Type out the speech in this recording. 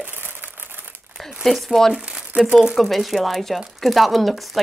This one, the vocal visualizer, because that one looks